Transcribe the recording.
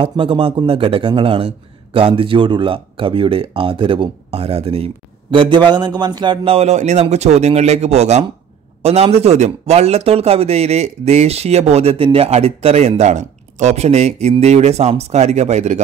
കലാത്മകമാക്കുന്ന ഘടകങ്ങളാണ് ഗാന്ധിജിയോടുള്ള കവിയുടെ ആദരവും ആരാധനയും. ഗദ്യഭാഗം നിങ്ങൾക്ക് മനസ്സിലായിട്ടുണ്ടാവുമല്ലോ. ഇനി നമുക്ക് ചോദ്യങ്ങളിലേക്ക് പോകാം. ഒന്നാമത്തെ ചോദ്യം, വള്ളത്തോൾ കവിതയിലെ ദേശീയ ബോധത്തിന്റെ അടിത്തറ എന്താണ്? ഓപ്ഷൻ എ, ഇന്ത്യയുടെ സാംസ്കാരിക പൈതൃകം.